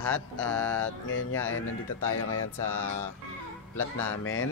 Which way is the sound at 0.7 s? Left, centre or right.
Left.